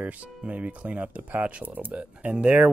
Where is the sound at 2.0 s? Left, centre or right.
Right.